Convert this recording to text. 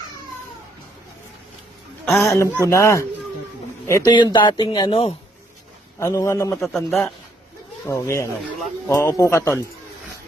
Ah, alam ko na. Ito yung dating ano. Ano nga na matatanda. Okay, ano. O, upo ka, tol.